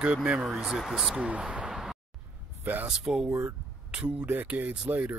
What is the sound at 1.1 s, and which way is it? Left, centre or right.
Speech, centre.